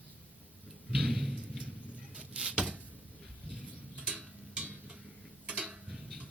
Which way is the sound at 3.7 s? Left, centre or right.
Right.